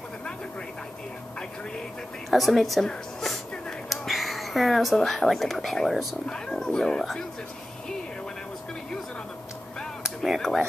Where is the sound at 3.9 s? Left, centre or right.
Centre.